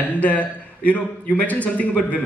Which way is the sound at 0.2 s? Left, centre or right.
Left.